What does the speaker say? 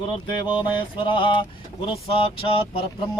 గురుర్దేవో మహేశ్వరః గురుః సాక్షాత్ పరబ్రహ్మ.